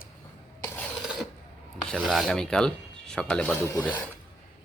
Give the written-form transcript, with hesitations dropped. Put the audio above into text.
ইনশাল্লাহ আগামীকাল সকালে বা দুপুরে।